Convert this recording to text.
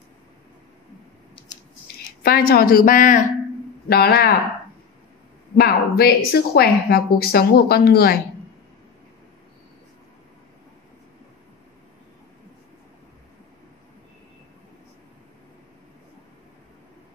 Vai trò thứ ba đó là bảo vệ sức khỏe và cuộc sống của con người.